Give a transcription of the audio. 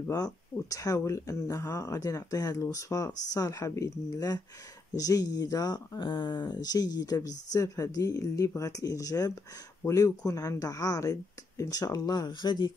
وتحاول انها غادي نعطيها هذه الوصفة الصالحة بإذن الله، جيدة جيدة بزاف هذه اللي بغات الإنجاب ولا يكون عندها عارض ان شاء الله غادي.